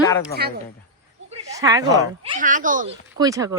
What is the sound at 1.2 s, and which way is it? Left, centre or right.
Speech, centre.